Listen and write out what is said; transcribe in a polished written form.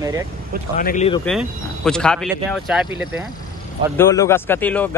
मेरठ। कुछ खाने के लिए रुके हैं, कुछ खा पी लेते हैं और चाय पी लेते हैं। और दो लोग अस्कती लोग।